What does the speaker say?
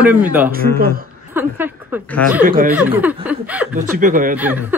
랍니다. 안 갈 거예요. 집에 가야지. 너 집에 가야 돼.